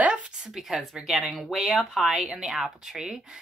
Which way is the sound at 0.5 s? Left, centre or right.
Centre.